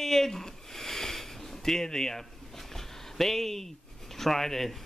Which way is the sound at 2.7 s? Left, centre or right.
Centre.